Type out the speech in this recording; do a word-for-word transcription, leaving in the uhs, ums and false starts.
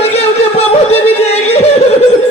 জেগে উঠে প্রভু, তুমি জেগে।